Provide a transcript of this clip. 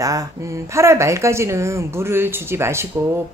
8월 말까지는 물을 주지 마시고.